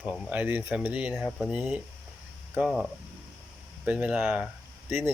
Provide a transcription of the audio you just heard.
ผม Irene Family นะครับ วันนี้ ก็ เป็นเวลาตี